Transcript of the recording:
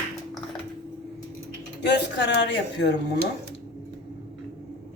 Göz kararı yapıyorum bunu.